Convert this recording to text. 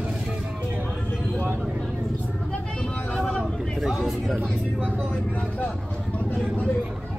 53 Jordan.